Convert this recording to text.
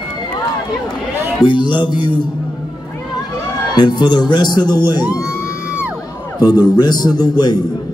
We love you. And for the rest of the way, for the rest of the way,